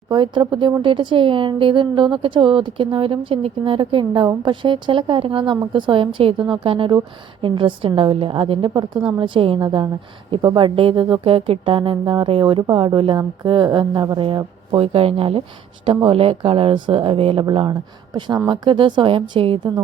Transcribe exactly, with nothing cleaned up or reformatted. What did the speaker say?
ഇപ്പോൾ ഇത്ര ബുദ്ധിമുട്ടിയിട്ട് ചെയ്യേണ്ടതുണ്ടോ എന്നൊക്കെ ചോദിക്കുന്നവരും ചിന്തിക്കുന്നവരൊക്കെ ഉണ്ടാവും. പക്ഷേ ചില കാര്യങ്ങൾ നമുക്ക് സ്വയം ചെയ്ത് നോക്കാനൊരു ഇൻട്രസ്റ്റ് ഉണ്ടാവില്ല, അതിന്റെ പുറത്ത് നമ്മൾ ചെയ്യണതാണ്. ഇപ്പോൾ ബഡ് ചെയ്തതൊക്കെ കിട്ടാൻ എന്താ പറയുക, ഒരു പാടുമില്ല. നമുക്ക് എന്താ പറയുക, പോയി കഴിഞ്ഞാൽ ഇഷ്ടം പോലെ കളേഴ്സ് അവൈലബിൾ ആണ്. പക്ഷെ നമുക്കിത് സ്വയം ചെയ്ത്.